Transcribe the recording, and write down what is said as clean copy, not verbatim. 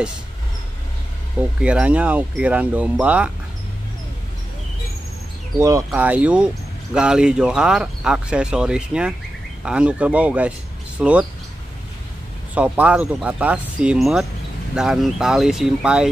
Guys. Ukirannya ukiran domba, full kayu, gali johar, aksesorisnya tanduk kerbau guys, slut, sofa tutup atas, simet, dan tali simpai.